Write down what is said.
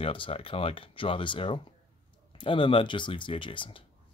The other side, kind of like draw this arrow, and then that just leaves the adjacent.